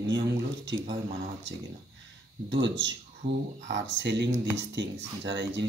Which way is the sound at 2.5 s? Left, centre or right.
Right.